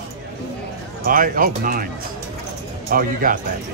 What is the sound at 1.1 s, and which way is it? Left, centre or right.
Speech, right.